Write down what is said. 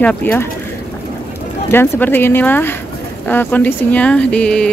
Siap ya. Dan seperti inilah kondisinya di